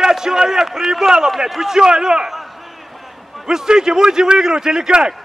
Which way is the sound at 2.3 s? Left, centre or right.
Centre.